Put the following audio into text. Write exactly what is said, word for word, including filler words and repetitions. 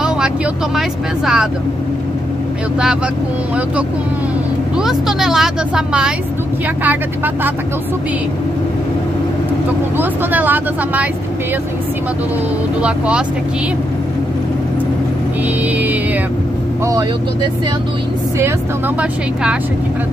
Aqui eu tô mais pesada. Eu tava com... Eu tô com duas toneladas a mais do que a carga de batata que eu subi. Tô com duas toneladas a mais de peso em cima do, do Lacoste aqui. E, ó, eu tô descendo em cesta, eu não baixei caixa aqui pra